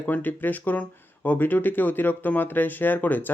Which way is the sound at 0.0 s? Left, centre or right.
Left.